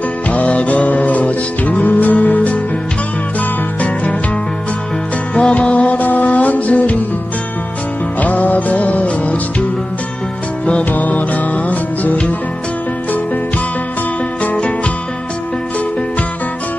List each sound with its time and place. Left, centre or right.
0.3 s music: left
5.3 s music: left
8.2 s music: left
10.7 s music: left
14.4 s music: left